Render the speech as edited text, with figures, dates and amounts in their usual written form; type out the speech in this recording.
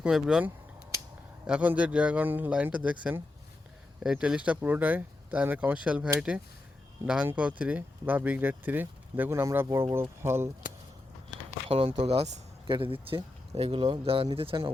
Everyone, এখন যে dragon লাইনটা দেখছেন এই টেলিসটা পুরোটাই তাইওয়ানের কমার্শিয়াল ভ্যারাইটি ডাহাংপাও 3 বা বিগ রেড 3। দেখুন আমরা বড় বড় ফলন্ত গাছ কেটে দিচ্ছি। এগুলো যারা নিতে চান।